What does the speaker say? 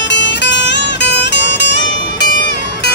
(no speech)